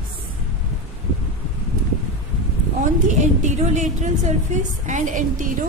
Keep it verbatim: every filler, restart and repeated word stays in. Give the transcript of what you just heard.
On the anterolateral surface and antero